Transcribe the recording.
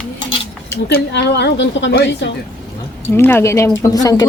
Uncle, araw-araw ganito kami dito. Lagi na yung pagpasangkil.